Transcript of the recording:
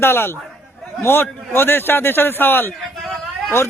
দালাল মোট ওদের সাথে সওয়াল ওর।